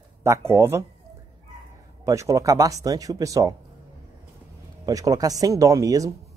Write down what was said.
Da cova. Pode colocar bastante, viu, pessoal? Pode colocar sem dó mesmo.